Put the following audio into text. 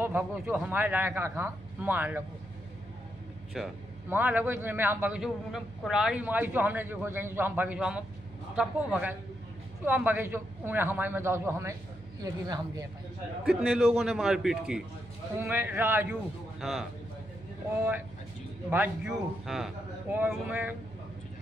भगो सो हमारे लायक आखा मार लगो। अच्छा। मार लगो इतने में हम भगे सो उन्होंने कुल्हाड़ी मारी तो हमने देखो जाइए तो हम भगे सो हम सबको भगाए तो हम भगे सो उन्हें हमारे में दो सो हमें एक ही में हम दे पाए। कितने लोगों ने मारपीट की? उनमें राजू। हाँ। और भज्जू। हाँ। और उनमें।